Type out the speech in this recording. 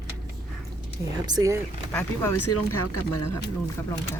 นี่ครับซื้อป้าพี่ปาไปซื้อรองเท้ากลับมาแล้วครับนู่นครับรองเท้า